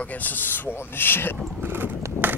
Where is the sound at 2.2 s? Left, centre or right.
Right.